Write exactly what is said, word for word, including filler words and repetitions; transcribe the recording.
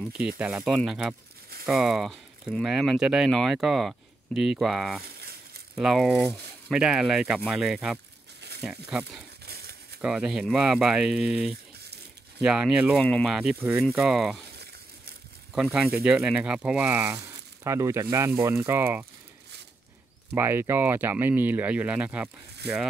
กรีดแต่ละต้นนะครับ ก็ถึงแม้มันจะได้น้อยก็ดีกว่า เราไม่ได้อะไรกลับมาเลยครับ เนี่ยครับ ก็จะเห็นว่าใบ ยางเนี่ยร่วงลงมาที่พื้นก็ ค่อนข้างจะเยอะเลยนะครับ เพราะว่าถ้าดูจากด้านบนก็ ใบก็จะไม่มีเหลืออยู่แล้วนะครับ เหลือ